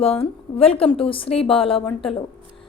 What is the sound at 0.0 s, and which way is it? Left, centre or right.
A woman's voice, left.